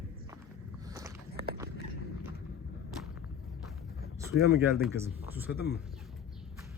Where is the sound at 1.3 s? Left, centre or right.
Right.